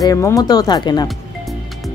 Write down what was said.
মমতাও থাকে না।